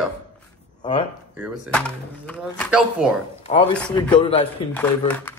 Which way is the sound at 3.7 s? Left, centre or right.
Centre.